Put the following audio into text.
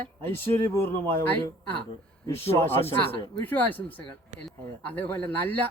ഐശ്വര്യപൂർണമായ ഒരു വിഷു ആശംസകൾ. വിഷു ആശംസകൾ. അതേപോലെ നല്ല.